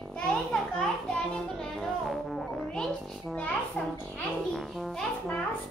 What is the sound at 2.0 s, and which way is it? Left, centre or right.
Speech, centre.